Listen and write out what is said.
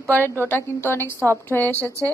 পরে ডোটা কিন্তু অনেক সফট হয়ে এসেছে।